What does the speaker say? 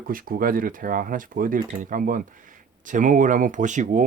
999가지를 제가 하나씩 보여드릴 테니까 한번 제목을 한번 보시고.